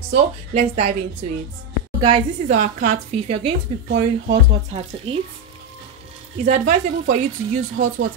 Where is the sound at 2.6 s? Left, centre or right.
Right.